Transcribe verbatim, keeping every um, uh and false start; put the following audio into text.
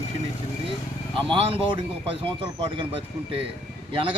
Pension ఇచ్చింది. ఆ మహానుభావుడు ఇంకొక పది సంవత్సరాల పాటు కానీ బతుకుంటే ఎనగ.